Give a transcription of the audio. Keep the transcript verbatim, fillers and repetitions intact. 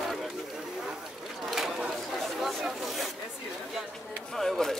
Não, eu agora.